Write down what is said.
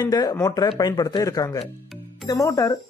இந்த மோட்டரை பயன்படுத்த இருக்காங்க. இந்த மோட்டார்